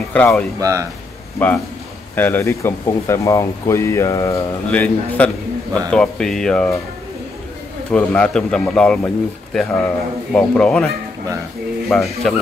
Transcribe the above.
ក្រោយ បាទ បាទហើយឥឡូវនេះកំពុងតែមកអង្គុយលេងសិនបន្ទាប់ពីធ្វើដំណើរទៅតែមកដល់មិញផ្ទះបងប្រុសណា បាទ បាទអញ្ចឹង។